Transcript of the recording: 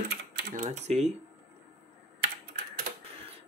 And let's see.